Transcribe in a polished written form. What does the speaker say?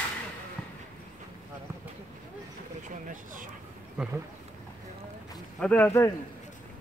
Короче, вон мяч еще. Отдай, отдай.